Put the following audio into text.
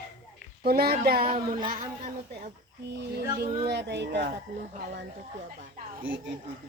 Kunada, mulaam kano ti linga dayta tapno hawan to ti abay.